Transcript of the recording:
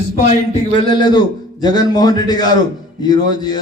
ఇంటికి వెళ్ళలేదు జగన్మోహన్ రెడ్డి గారు. ఈరోజు.